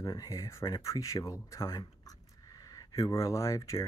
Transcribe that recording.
Here for an appreciable time, who were alive during.